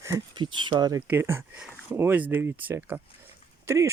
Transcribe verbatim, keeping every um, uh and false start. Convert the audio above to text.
Під шарики. Ось дивіться, яка. Трішки.